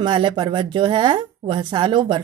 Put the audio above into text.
हिमालय पर्वत जो है वह सालों बर्फ।